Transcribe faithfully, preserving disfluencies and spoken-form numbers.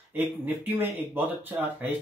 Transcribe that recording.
एक निफ्टी में एक बहुत अच्छा।